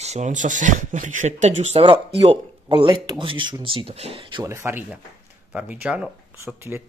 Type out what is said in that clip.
Non so se la ricetta è giusta, però io ho letto così su un sito. Ci vuole farina, parmigiano, sottiletto.